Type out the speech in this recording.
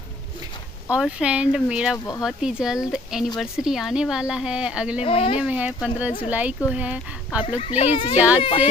और फ्रेंड, मेरा बहुत ही जल्द एनिवर्सरी आने वाला है, अगले महीने में है, 15 जुलाई को है। आप लोग प्लीज़ याद से।